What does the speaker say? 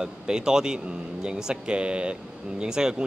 俾多啲唔認識嘅觀。